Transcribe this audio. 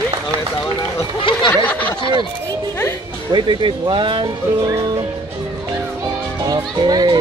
Okay, tawa na ako. Guys, picture. Wait, wait, wait. 1, 2. Okay.